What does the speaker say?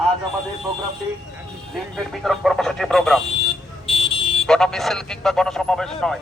আজ আমাদের প্রোগ্রামটি লিফলেট বিতরণ কর্মসূচি প্রোগ্রাম, গণমিছিল কিংবা গণসমাবেশ নয়।